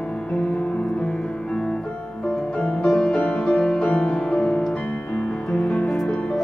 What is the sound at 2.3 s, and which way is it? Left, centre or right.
Music, centre.